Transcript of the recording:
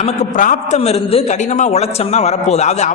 நமக்கு பிராப்தம் இருந்து கடினமா உழைச்சோம்னா வரப்போகுது. அது.